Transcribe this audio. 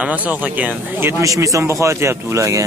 Hammasi oq ekan. 70 ming so'm baho aytyapti ularga.